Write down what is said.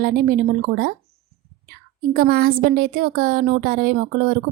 అలానే మినుములు కూడా. ఇంకా మా హస్బెండ్ అయితే ఒక 160 మొక్కల వరకు.